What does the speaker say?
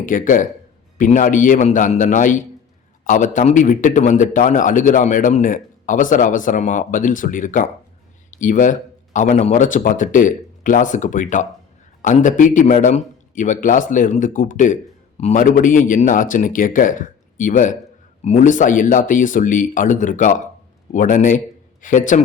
கேட்க பின்னாடியே வந்த அந்த நாய் அவ தம்பி விட்டுட்டு வந்துட்டான்னு அழுகிறா மேடம்னு அவசர அவசரமா பதில் சொல்லியிருக்கான். இவ அவனை முறைச்சு பார்த்துட்டு கிளாஸுக்கு போயிட்டா. அந்த பிடி மேடம் இவ கிளாஸ்ல இருந்து கூப்பிட்டு மறுபடியும் என்ன ஆச்சுன்னு கேட்க இவ முழுசா எல்லாத்தையும் சொல்லி அழுதுருக்கா. உடனே ஹெச்எம்.